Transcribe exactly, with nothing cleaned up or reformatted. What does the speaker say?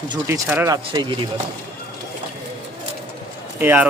ঝুটি ছাড়া রাজশাহী গিরিবাজ। এই আর।